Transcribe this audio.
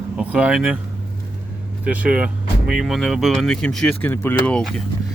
Охайне. Те, що ми йому не робили ні хімчистки, ні поліровки.